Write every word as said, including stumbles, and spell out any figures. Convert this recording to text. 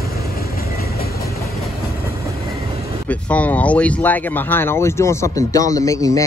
But phone always lagging behind, always doing something dumb to make me mad.